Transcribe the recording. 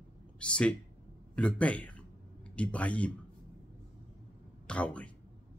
C'est le père d'Ibrahim Traoré.